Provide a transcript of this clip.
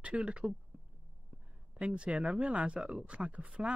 Two little things here, and I realise that looks like a flower.